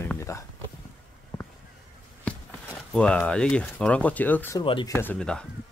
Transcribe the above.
입니다. 와, 여기 노란 꽃이 억수로 많이 피었습니다.